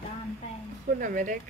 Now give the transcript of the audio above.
ด้านแป้ง คุณอะไม่ได้